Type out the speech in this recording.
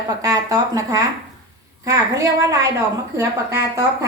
ปากกาต๊อบนะคะ ค่ะเขาเรียกว่าลายดอกมะเขือปากกาต๊อบค่ะ